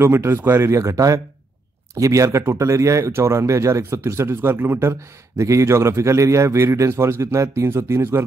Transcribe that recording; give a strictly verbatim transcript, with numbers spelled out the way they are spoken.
Kilometre square area घटा है। ये बिहार का टोटल एरिया है चौरानवे हजार एक सौ तिरसठ स्क्वायर किलोमीटर। देखिए ये ज्योग्राफिकल एरिया है। Very dense forest कितना है, तीन सौ तीन स्क्वायर।